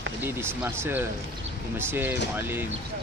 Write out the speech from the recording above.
Jadi di semasa di Mesir, Muallim.